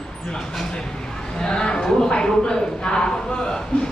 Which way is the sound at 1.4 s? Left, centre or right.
Centre.